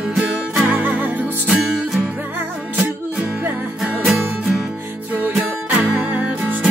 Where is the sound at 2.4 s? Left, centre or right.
Right.